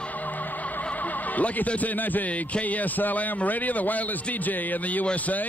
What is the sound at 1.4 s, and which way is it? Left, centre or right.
Speech, left.